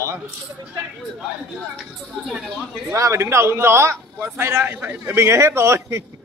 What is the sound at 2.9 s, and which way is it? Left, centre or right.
A man's voice, right.